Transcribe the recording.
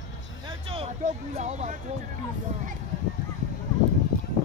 Katogulawo bakompira.